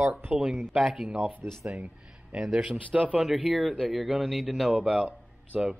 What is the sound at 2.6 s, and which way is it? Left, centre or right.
Speech, right.